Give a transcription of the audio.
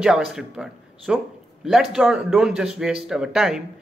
JavaScript part. So let's don't just waste our time.